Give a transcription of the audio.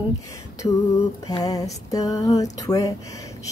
To pass the treasure.